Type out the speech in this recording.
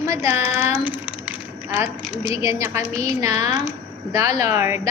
Madam. At binigyan niya kami ng dollar.